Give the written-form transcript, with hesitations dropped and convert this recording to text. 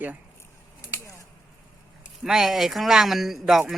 ไม่ไอ้ข้างล่างมันดอกมัน